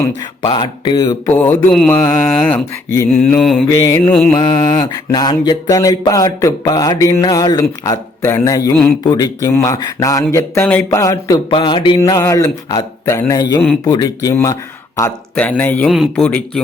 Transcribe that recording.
பாட்டு போதுமா, இன்னும் வேணுமா? நான் எத்தனை பாட்டு பாடினாலும் அத்தனையும் பிடிக்குமா? நான் எத்தனை பாட்டு பாடினாலும் அத்தனையும் பிடிக்குமா? அத்தனையும் பிடிக்கும்.